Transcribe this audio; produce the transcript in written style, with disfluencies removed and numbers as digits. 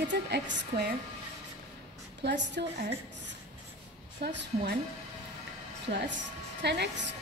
Negative x squared plus 2x plus 1 plus 10x.